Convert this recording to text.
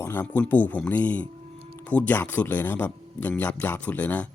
นะครับ คุณปู่ผมนี่ พูดหยาบสุดเลยนะแบบอย่างหยาบหยาบสุดเลยนะ